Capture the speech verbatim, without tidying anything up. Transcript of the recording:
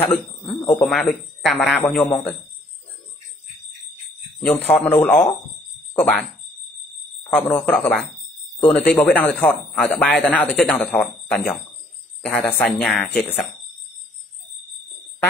ថាដូចឧបមាដូចកាមេរ៉ារបស់ញោមហ្មងទៅ ញោមថតមនុស្សល្អក៏បាន ថតមនុស្សអាក្រក់ក៏បាន តួនាទីរបស់វាដឹងតែថត ឲ្យតែបែរទៅណា ឲ្យតែចុចដឹងតែថត តែអញ្ចឹងគេហៅថាសញ្ញាចេតសិក។